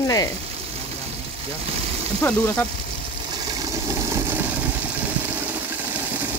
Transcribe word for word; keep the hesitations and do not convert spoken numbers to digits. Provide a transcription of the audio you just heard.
แหละ เดี๋ยวเพื่อนๆดูนะครับ